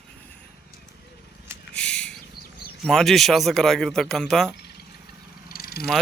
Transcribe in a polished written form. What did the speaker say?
ಮಾಜಿ ಶಾಸಕರಾಗಿರ್ತಕ್ಕಂಥ.